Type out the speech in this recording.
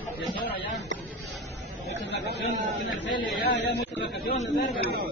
Ya es hora ya. Muchas vacaciones aquí en Argelia, ya muchas vacaciones, verga.